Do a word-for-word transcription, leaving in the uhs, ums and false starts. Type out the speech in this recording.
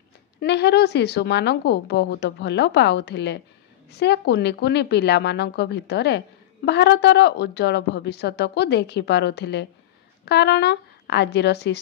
ନେହେରୁ ଶିଶୁମାନଙ୍କୁ ବହୁତ ଭଲ ପାଉଥିଲେ। ସେ କୁନି କୁନି ପିଲାମାନଙ୍କ ଭିତରେ ଭାରତର ଉଜ୍ଜଳ ଭବିଷ୍ୟତକୁ ଦେଖିପାରୁଥିଲେ। କାରଣ ଆଜିର ଶିଶୁ।